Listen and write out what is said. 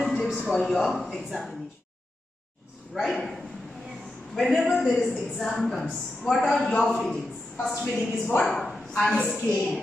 Tips for your examination, right? Yes. Whenever there is exam comes, what are your feelings? First feeling is what? I am scared.